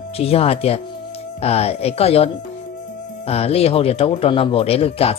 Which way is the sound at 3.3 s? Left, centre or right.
Left.